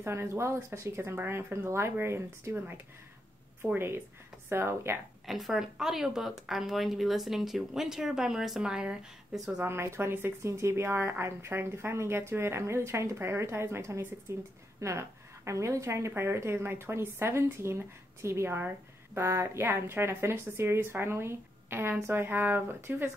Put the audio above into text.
As well, especially because I'm borrowing it from the library and it's due in like 4 days. So yeah. And for an audiobook, I'm going to be listening to Winter by Marissa Meyer. This was on my 2016 TBR. I'm trying to finally get to it. I'm really trying to prioritize my 2016... No. I'm really trying to prioritize my 2017 TBR. But yeah, I'm trying to finish the series finally. And so I have two physical